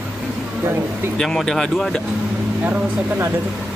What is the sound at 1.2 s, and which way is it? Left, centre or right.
Speech, centre.